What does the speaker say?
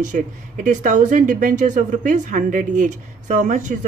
Sheet. It is 1000 debentures of rupees 100 each. So how much is the